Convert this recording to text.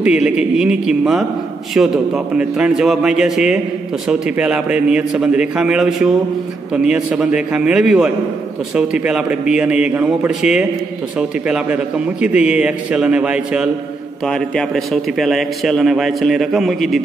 એટલે કે ઈની કિંમત શોધો. તો આપણને ત્રણ જવાબ માંગ્યા છે. તો સૌથી પહેલાં આપણે નિયત સંબંધ રેખા મેળવશું. તો નિયત સંબંધ રેખા મેળવવી હોય તો સૌથી પહેલાં આપણે બી અને એ ગણવો પડશે. તો સૌથી પહેલાં આપણે રકમ મૂકી દઈએ એક્સ ચલ અને વાય ચલ. તો આ રીતે આપણે સૌથી પહેલાં એક્સ ચલ અને વાય ચલની રકમ મૂકી દીધી.